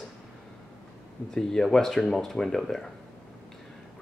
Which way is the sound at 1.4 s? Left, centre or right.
Centre.